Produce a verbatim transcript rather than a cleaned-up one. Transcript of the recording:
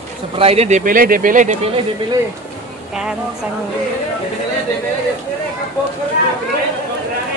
Spray ini dipilih, dipilih, dipilih, dipilih. Kenceng. Dipilih, dipilih, dipilih.